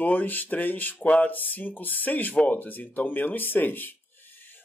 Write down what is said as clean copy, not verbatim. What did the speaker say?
2, 3, 4, 5, 6 voltas. Então, menos 6.